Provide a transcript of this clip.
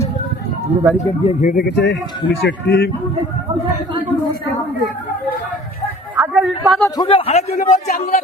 পুরো ব্যারিকেড দিয়ে ঘিরে রেখেছে পুলিশের টিম। আজকে ইট পাথর ছুটে ভালোর জন্য বলছি আপনারা।